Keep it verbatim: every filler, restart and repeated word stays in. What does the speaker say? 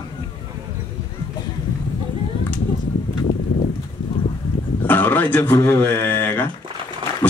Alright, Jeff, wega.